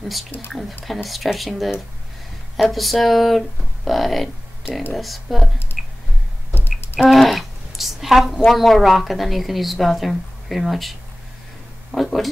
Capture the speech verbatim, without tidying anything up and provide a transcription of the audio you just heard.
I'm, st- I'm kind of stretching the episode by doing this, but uh, just have one more rock and then you can use the bathroom, pretty much. What, what did